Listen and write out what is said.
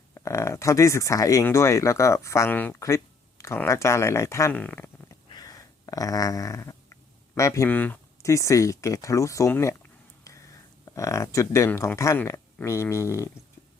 เท่าที่ศึกษาเองด้วย แล้วก็ฟังคลิปของอาจารย์หลาย ๆ ท่าน แม่พิมพ์ที่ 4 เกศทะลุซุ้มเนี่ย จุดเด่นของท่านเนี่ยมี